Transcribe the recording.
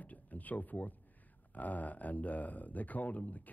And so forth. And they called them the